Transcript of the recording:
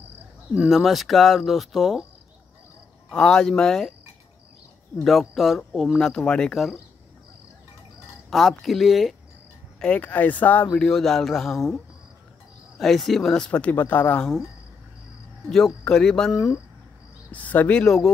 नमस्कार दोस्तों, आज मैं डॉक्टर ओमनाथ वाडेकर आपके लिए एक ऐसा वीडियो डाल रहा हूँ, ऐसी वनस्पति बता रहा हूँ जो करीबन सभी लोगों।